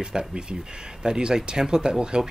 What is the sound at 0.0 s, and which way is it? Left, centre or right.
Speech, right.